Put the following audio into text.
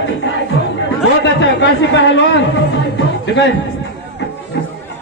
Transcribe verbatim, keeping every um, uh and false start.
बहुत अच्छा काशी पहलवान दिखाई।